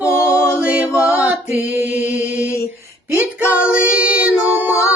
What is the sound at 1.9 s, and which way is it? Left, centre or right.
Chant, right.